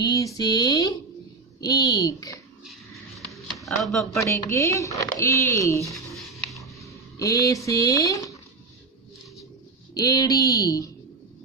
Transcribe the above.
ई से ईख। अब हम पढ़ेंगे ए। ए से एड़ी।